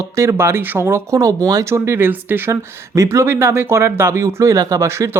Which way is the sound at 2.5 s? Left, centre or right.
Right.